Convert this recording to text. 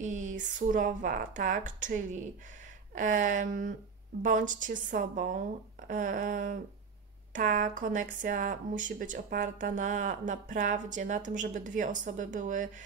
i surowa, tak? Czyli bądźcie sobą. Ta koneksja musi być oparta na prawdzie, na tym, żeby dwie osoby były